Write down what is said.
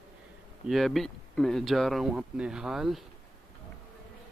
ये अभी मैं जा रहा हूँ अपने हाल।